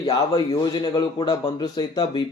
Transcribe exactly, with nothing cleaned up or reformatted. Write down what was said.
ಯಾವ ಯೋಜನೆಗಳು ಕೂಡ ಬಂದ್ರು ಸಹಿತ ಬಿ.